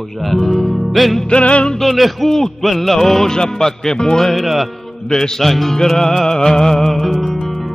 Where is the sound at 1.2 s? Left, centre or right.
Left.